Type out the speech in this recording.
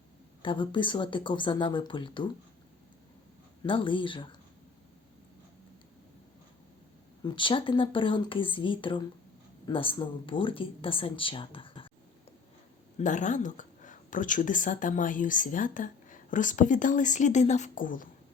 Та виписувати ковзанами по льду, на лижах, мчати на перегонки з вітром, на сноуборді та санчатах. На ранок про чудеса та магію свята розповідали сліди навколо.